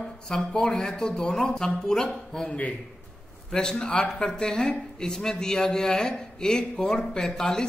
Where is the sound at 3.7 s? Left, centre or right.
Centre.